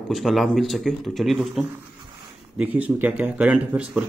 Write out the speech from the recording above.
आपको इसका लाभ मिल सके। तो चलिए दोस्तों देखिए इसमें क्या क्या है। करंट अफेयर्स पर।